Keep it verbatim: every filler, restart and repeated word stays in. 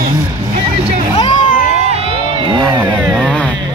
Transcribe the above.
Ayo Richard.